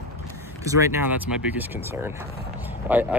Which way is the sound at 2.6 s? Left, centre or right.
Centre.